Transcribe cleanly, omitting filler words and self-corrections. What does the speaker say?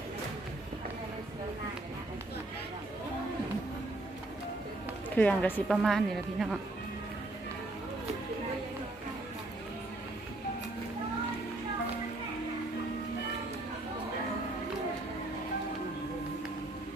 เครื่องก็สิประมาณนี้แหละพี่น้อง